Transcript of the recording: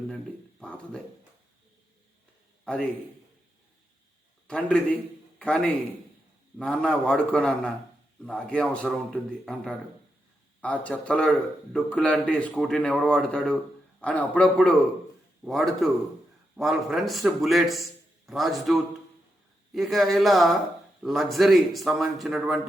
ఉందండి, పాతదే, అది తండ్రిది. కానీ నాన్న వాడుకో నాన్న, నాకేం అవసరం ఉంటుంది అంటాడు. ఆ చెత్తలో డొక్కు లాంటి స్కూటీని ఎవడు వాడతాడు అని అప్పుడప్పుడు వాడుతూ వాళ్ళ ఫ్రెండ్స్ బుల్లెట్స్, రాజ్దూత్, ఇక ఇలా లగ్జరీ సంబంధించినటువంటి.